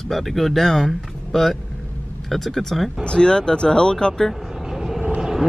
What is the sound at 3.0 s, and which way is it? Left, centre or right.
Speech, left.